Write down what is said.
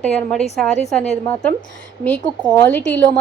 అనమాట. ఈ శారీస్ అనేది మాత్రం మీకు క్వాలిటీలో.